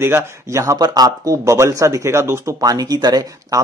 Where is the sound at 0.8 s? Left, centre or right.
Right.